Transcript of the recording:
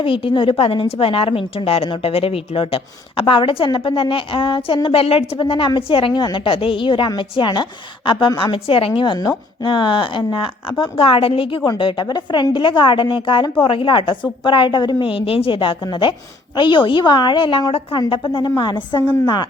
വീട്ടിൽ നിന്ന് ഒരു 15-16 മിനിറ്റ് ഉണ്ടായിരുന്നു കേട്ടോ ഇവരെ വീട്ടിലോട്ട്. അപ്പോൾ അവിടെ ചെന്നപ്പം തന്നെ ചെന്ന് ബെല്ലടിച്ചപ്പം തന്നെ അമ്മച്ചി ഇറങ്ങി വന്നിട്ടോ. അതേ ഈ ഒരു അമ്മച്ചിയാണ്. അപ്പം അമ്മച്ചി ഇറങ്ങി വന്നു. എന്നാ അപ്പം ഗാർഡനിലേക്ക് കൊണ്ടുപോയിട്ട് അവരുടെ ഫ്രണ്ടിലെ ഗാർഡനേക്കാളും പുറകിലാട്ടോ സൂപ്പറായിട്ട് അവർ മെയിൻറ്റെയിൻ ചെയ്താക്കുന്നത്. അയ്യോ, ഈ വാഴയെല്ലാം കൂടെ കണ്ടപ്പം തന്നെ മനസ്സങ്ങ്